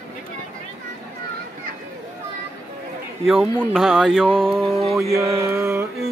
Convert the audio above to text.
Yomuna yo ye.